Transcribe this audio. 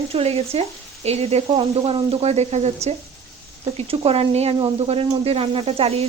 চলে গেছে, এই যে দেখো অন্ধকার অন্ধকার দেখা যাচ্ছে, তো কিছু করার নেই, আমি অন্ধকারের মধ্যে রান্নাটা চালিয়ে।